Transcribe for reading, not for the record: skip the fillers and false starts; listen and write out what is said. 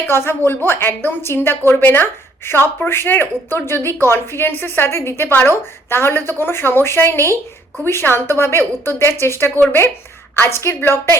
কথা বলবো, একদম চিন্তা করবে না। সব প্রশ্নের উত্তর যদি কনফিডেন্সের সাথে দিতে পারো তাহলে তো কোনো সমস্যাই নেই। খুবই শান্তভাবে উত্তর দেওয়ার চেষ্টা করবে। আজকের ব্লগটা।